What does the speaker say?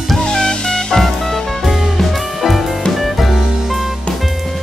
(no speech)